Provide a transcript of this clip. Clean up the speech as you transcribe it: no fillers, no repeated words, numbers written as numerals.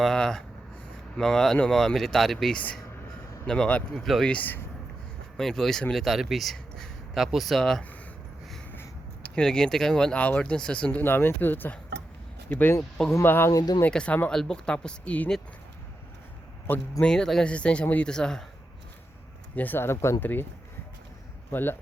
Mga military base na mga employees sa military base. Tapos yun, naghihintay kami 1 hour dun sa sundo namin. Pero iba yung pag humahangin dun, may kasamang albok tapos init. Pag mahina talaga resistensya mo dito sa diyan sa Arab country, wala.